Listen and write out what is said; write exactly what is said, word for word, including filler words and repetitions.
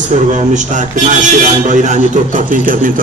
Forgalmisták más irányba irányítottak minket, mint a